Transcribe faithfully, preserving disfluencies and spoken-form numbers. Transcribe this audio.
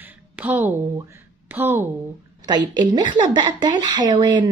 Paw، paw. طيب المخلب بقى بتاع الحيوان.